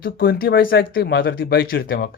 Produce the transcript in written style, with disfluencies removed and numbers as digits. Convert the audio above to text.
तू कोणती बाईचं ऐकते? मात्र ती बाई चिडते मग.